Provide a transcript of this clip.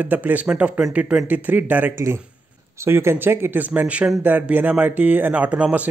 With the placement of 2023 directly. So you can check, it is mentioned that BNMIT, an autonomous